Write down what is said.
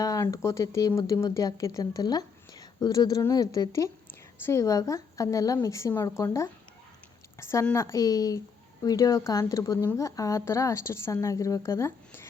ಅಂಟ್ಕೋತೈತಿ, ಮುದ್ದೆ ಮುದ್ದೆ ಆಕ್ಕೈತಿ ಅಂತೆಲ್ಲ, ಉದುರುದ್ರೂ ಇರ್ತೈತಿ. ಸೊ ಇವಾಗ ಅದನ್ನೆಲ್ಲ ಮಿಕ್ಸಿ ಮಾಡ್ಕೊಂಡು ಸಣ್ಣ, ಈ ವಿಡಿಯೋ ಕಾಣ್ತಿರ್ಬೋದು ನಿಮ್ಗೆ, ಆ ಥರ ಅಷ್ಟು ಸಣ್ಣ ಆಗಿರ್ಬೇಕದ.